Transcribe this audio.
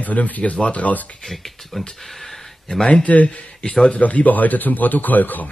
Vernünftiges Wort rausgekriegt. Und er meinte, ich sollte doch lieber heute zum Protokoll kommen.